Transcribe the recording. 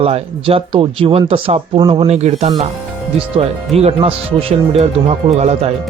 आहे, ज्यात तो जिवंत साप पूर्णपणे गिळताना दिसतोय. ही घटना सोशल मीडियावर धुमाकूळ घालत आहे.